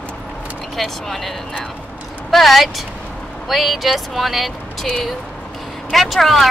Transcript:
In case you wanted to know. But we just wanted to capture all our